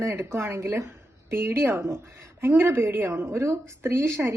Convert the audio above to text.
എടുക്കുവാണെങ്കിൽ പേടിയാവുന്നു, ഭയങ്കര പേടിയാവുന്നു. ഒരു സ്ത്രീ.